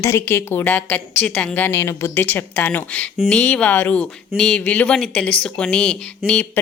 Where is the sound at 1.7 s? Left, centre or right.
Left.